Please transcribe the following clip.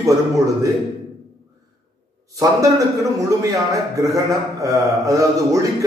வரும்பொழுது சந்திரனுக்குன்னு முழுமையான கிரகணம், அதாவது ஒளிக்கல்.